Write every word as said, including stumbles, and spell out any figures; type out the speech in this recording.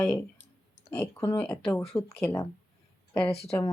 এক্ষুনি একটা ওষুধ খেলাম, প্যারাসিটামল।